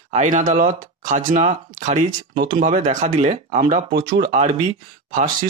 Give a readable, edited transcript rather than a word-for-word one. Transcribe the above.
আইন আদালত, খাজনা খারিজ নতুনভাবে দেখা দিলে আমরা প্রচুর আরবি ফার্সি।